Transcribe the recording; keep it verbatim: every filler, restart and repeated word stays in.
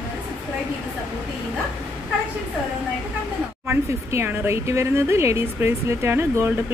Subscribe ചെയ്ത് support ചെയ്യുക. Collections ഓരോന്നായിട്ട് കണ്ടു നോക്കാം. വൺ ഫിഫ്റ്റി ആണ് റേറ്റ് വരുന്നത്. ലേഡീസ് ബ്രേസ്ലെറ്റ് ആണ്, ഗോൾഡ്.